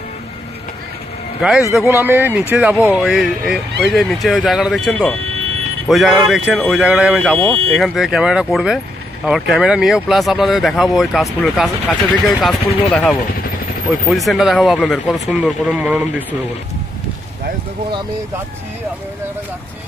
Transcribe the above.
Guys দেখুন আমি নিচে যাব, ওই যে নিচে ওই জায়গাটা দেখছেন তো, ওই জায়গাটা দেখছেন, ওই জায়গাটায় আমি যাবো। এখান থেকে ক্যামেরাটা করবে, আবার ক্যামেরা নিয়েও প্লাস আপনাদের দেখাবো ওই কাশফুলের কাছে থেকে ওই কাশফুলগুলো দেখাবো, ওই পজিশনটা দেখাবো আপনাদের, কত সুন্দর কত মনোরম দৃশ্য দেখুন। গাইস দেখুন আমি যাচ্ছি, আমি ওই জায়গাটা যাচ্ছি।